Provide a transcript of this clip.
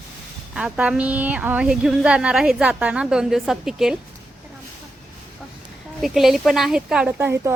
आता मी हे घेऊन जाणार आहे जाताना, 2 दिवसात पिकेल. पिकलेली पण आहेत, काढत आहे तो.